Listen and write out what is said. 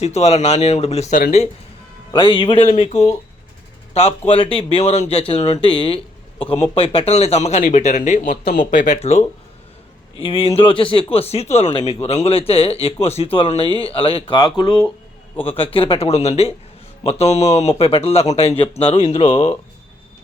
సీతువాల నాని అని కూడా పిలుస్తారండి. అలాగే ఈ వీడియోలో మీకు టాప్ క్వాలిటీ భీమవరం చెందినటువంటి ఒక 30 పెట్టలను అయితే అమ్మకానికి పెట్టారండి. మొత్తం 30 పెట్టలు ఇవి. ఇందులో వచ్చేసి ఎక్కువ సీతువాలు ఉన్నాయి. మీకు రంగులు అయితే ఎక్కువ సీతువాలు ఉన్నాయి. అలాగే కాకులు, ఒక కక్కిర పెట్ట కూడా ఉందండి. మొత్తం 30 పెట్టల దాకా ఉంటాయని చెప్తున్నారు. ఇందులో.